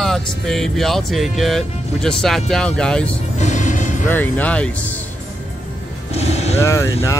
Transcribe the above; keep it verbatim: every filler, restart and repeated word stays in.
Baby, I'll take it. We just sat down, guys. Very nice. Very nice.